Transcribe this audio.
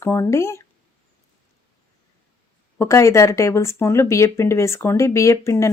ఒక 5-6 టేబుల్ స్పూన్లు బియ్యపిండి వేసుకోండి. బియ్యపిండి.